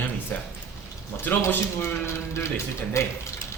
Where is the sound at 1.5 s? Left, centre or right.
Left.